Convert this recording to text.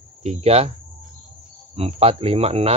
3, 4, 5, 6.